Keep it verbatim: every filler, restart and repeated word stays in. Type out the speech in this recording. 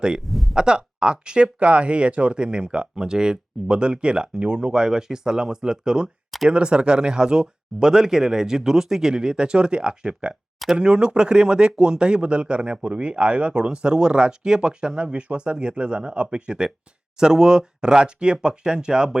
येईल. आता आक्षेप का आहे याच्यावरती नेमका? म्हणजे बदल केला, निवडणूक आयोगाशी सल्लामसलत करून केंद्र सरकारने हा जो बदल केलेला आहे, जी दुरुस्ती केलेली आहे, त्याच्यावरती आक्षेप काय? तर निवडणूक प्रक्रियेमध्ये कोणताही बदल करण्यापूर्वी आयोगाकडून सर्व राजकीय पक्षांना विश्वासात घेतलं जाणं अपेक्षित आहे. सर्व राजकीय पक्षांच्या.